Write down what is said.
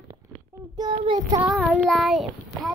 And go with our life.